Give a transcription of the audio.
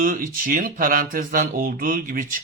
için parantezden olduğu gibi.